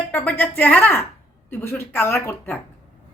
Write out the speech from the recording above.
টপের যা চেহারা, তুই বসে বসে কালার করতে থাক।